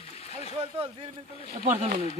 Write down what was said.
খালি সোহেল তোল, দিল মিল। পর।